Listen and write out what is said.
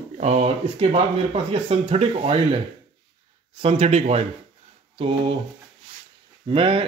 और इसके बाद मेरे पास ये सिंथेटिक ऑयल है, सिंथेटिक ऑयल। तो मैं